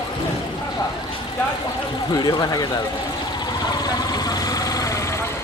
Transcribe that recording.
Video बना के डाल।